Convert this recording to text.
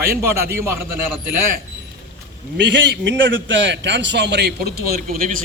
பயன்பாடு அதிகமாக இருந்த நேரத்தில் மிகை மின்னழுத்த டிரான்ஸ்ஃபார்மரை பொருத்துவதற்கு உதவி.